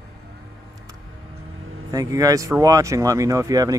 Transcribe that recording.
Thank you guys for watching. Let me know if you have any